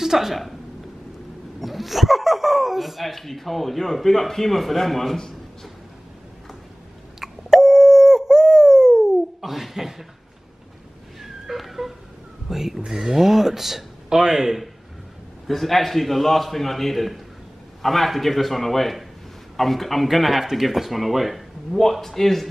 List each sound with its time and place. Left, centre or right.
0.0 s a sound: centre
0.3 s speech: centre
1.6 s speech: centre
7.2 s busy signal: centre
7.5 s a sound: centre
9.4 s speech: centre
11.1 s a sound: centre
12.4 s speech: centre
15.4 s speech: centre
21.7 s speech: centre